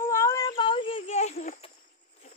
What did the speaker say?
वाह, मेरा पाँव गिर गया।